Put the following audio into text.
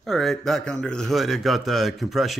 All right, back under the hood, I got the compression.